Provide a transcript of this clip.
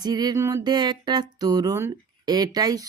প্রাচীরের মধ্যে একটা তোরণ, এটাই।